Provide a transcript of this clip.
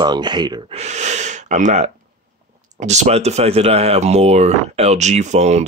Hater. I'm not. Despite the fact that I have more LG phones.